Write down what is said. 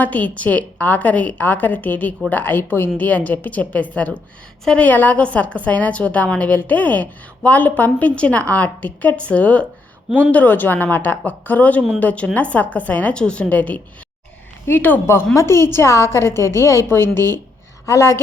ఇచ్చే ఆఖరి ఆఖరి తేదీ కూడా అయిపోయింది అని చెప్పేస్తారు. సరే, ఎలాగో సర్కస్ అయినా చూద్దామని వెళ్తే వాళ్ళు పంపించిన ఆ టికెట్స్ ముందు రోజు అన్నమాట. ఒక్కరోజు ముందు వచ్చున్న సర్కస్ అయినా చూసుండేది. ఇటు బహుమతి ఇచ్చే ఆఖరి తేదీ అయిపోయింది. అలాగే.